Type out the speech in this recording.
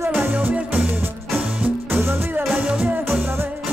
El año viejo se va, no olvida el año viejo otra vez.